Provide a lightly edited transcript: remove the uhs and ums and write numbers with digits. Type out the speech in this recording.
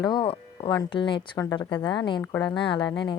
వంటలు నేర్చుకుంటారు కదా, నేను కూడా అలానే.